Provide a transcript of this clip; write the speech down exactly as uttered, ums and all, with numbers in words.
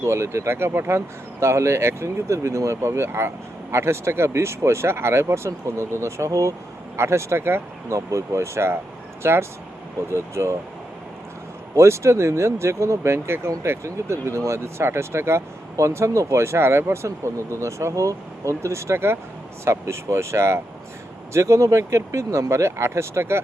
ওয়ালেটে টাকা পাঠান, তাহলে এক রিঙ্গিতের বিনিময়ে পাবে আঠাশ টাকা বিশ পয়সা, আড়াই পার্সেন্ট প্রণোদনা সহ আঠাশ টাকা নব্বই পয়সা, চার্জ প্রযোজ্য। ওয়েস্টার্ন ইউনিয়ন যে কোনো ব্যাংক অ্যাকাউন্টে এক রিঙ্গিতের বিনিময়ে দিচ্ছে আঠাশ টাকা পঞ্চান্ন পয়সা, আড়াই পার্সেন্ট প্রণোদনা সহ উনত্রিশ টাকা ছাব্বিশ পয়সা। যে কোনো ব্যাংকের পিন নাম্বারে আঠাশ টাকা।